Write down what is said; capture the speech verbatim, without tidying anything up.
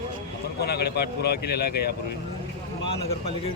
आपण कोणाकडे पाठपुरावा केलेला आहे का यापूर्वी? महानगरपालिकेत.